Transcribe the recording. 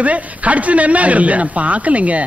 கடிச்சதுன்னா என்ன ஆகுறது? நான் பாக்கலைங்க.